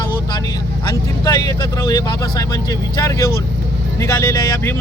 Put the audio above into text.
आहोत आणि अंतिमतःही एकत्र राहू, हे बाबासाहेबांचे विचार घेऊन निघालेल्या या भीम.